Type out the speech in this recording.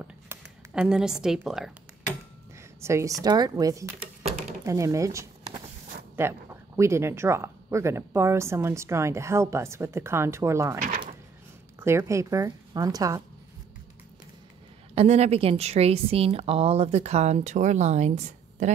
And then a stapler. So you start with an image that we didn't draw. We're going to borrow someone's drawing to help us with the contour line. Clear paper on top. And then I begin tracing all of the contour lines that I